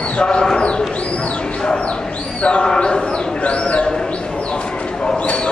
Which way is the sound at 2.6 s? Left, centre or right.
Centre.